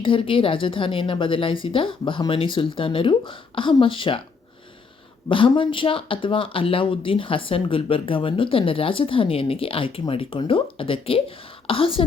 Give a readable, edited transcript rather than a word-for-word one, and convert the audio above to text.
ಬೀದರ್ಗೆ ರಾಜಧಾನಿಯನ್ನು ಬದಲಾಯಿಸಿದ ಬಹಮನಿ ಸುಲ್ತಾನರು ಅಹಮದ್ ಶಾ. ಬಹಮನ್ ಶಾ ಅಥವಾ ಅಲ್ಲಾವುದ್ದೀನ್ ಹಸನ್ ಗುಲ್ಬರ್ಗಾವನ್ನು ತನ್ನ ರಾಜಧಾನಿಯನ್ನಿಗೆ ಆಯ್ಕೆ ಮಾಡಿಕೊಂಡು ಅದಕ್ಕೆ ಅಹಸನ್.